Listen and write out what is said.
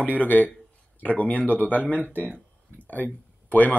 Un libro que recomiendo totalmente. Hay poemas.